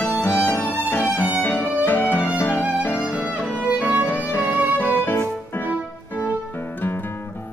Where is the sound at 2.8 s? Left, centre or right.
Left.